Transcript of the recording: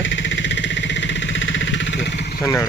Sanedo.